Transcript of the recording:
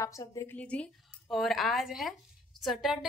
आप सब देख लीजिए। और आज है सैटरडे।